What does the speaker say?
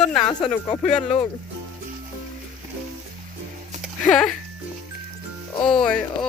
ต้นหนาวสนุกกว่าเพื่อนลูก ฮะ โอ้ยโอ้